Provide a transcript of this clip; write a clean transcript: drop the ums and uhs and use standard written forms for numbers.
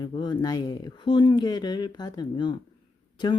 나의 훈계를 받으며.